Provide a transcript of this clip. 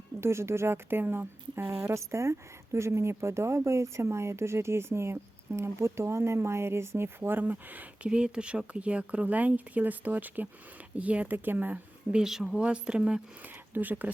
Дуже-дуже активно росте, дуже мені подобається, має дуже різні бутони, має різні форми квіточок, є кругленькі такі листочки, є такими більш гострими, дуже красиві.